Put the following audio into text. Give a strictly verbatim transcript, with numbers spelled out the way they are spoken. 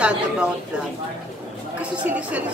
Sad about that. Kasi si Liezel.